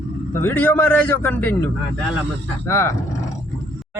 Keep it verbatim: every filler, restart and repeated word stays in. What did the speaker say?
તો વિડીયોમાં રહેજો કન્ટિન્યુ. હા, ડાલા મથા. હા.